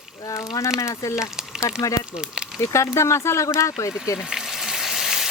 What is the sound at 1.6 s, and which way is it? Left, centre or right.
Speech, left.